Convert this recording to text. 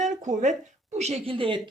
Kuvvet bu şekilde etkili.